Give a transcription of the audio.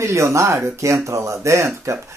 Milionário que entra lá dentro, que